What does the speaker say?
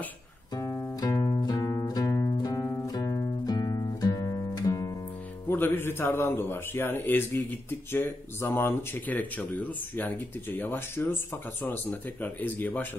Burada bir ritardando var. Yani ezgiyi gittikçe zamanını çekerek çalıyoruz. Yani gittikçe yavaşlıyoruz. Fakat sonrasında tekrar ezgiye başladığımızda